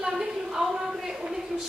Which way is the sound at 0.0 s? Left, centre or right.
Centre.